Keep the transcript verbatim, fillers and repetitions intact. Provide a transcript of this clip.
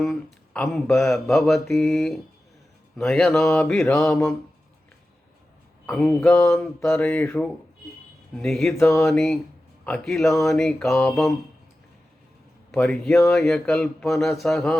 அம்ப பவதி நயனாபிராமம் அங்காந்தரேஷு நிகிதானி அகிலானி காமம் பர்யாயகல்பனசகா.